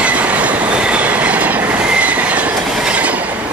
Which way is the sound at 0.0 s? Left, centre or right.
Right.